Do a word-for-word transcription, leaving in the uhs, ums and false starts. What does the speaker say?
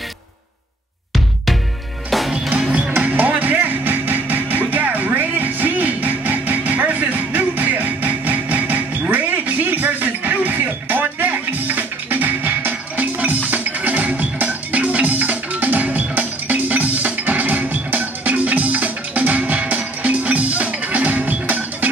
On deck, we got Rated G versus New Tip. Rated G versus New Tip on deck.